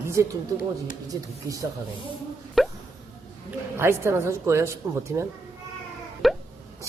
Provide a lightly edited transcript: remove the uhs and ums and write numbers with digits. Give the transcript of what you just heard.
이제 좀 뜨거워지, 이제 덥기 시작하네. 아이스티 하나 사줄 거예요? 10분 버티면?